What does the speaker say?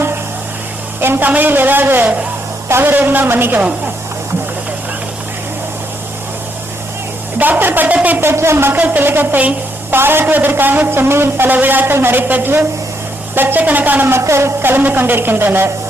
என் தமிழில் ஏதாவது தவறு இருந்தால் மன்னிக்கவும். டாக்டர் பட்டத்தை பெற்ற மக்கள் திலகத்தை பாராட்டுவதற்காக சென்னையில் பல விழாக்கள் நடைபெற்று லட்சக்கணக்கான மக்கள் கலந்து கொண்டிருக்கின்றனர்.